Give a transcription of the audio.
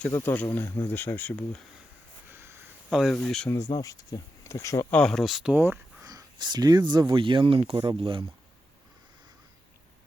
Це теж вони не дешевші були. Але я тоді ще не знав, що таке. Так що Агростор вслід за воєнним кораблем.